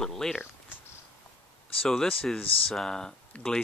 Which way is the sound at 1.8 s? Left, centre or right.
Centre.